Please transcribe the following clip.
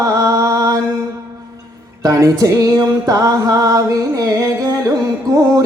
തനി ചെയ്യും താഹാവിനേകലും.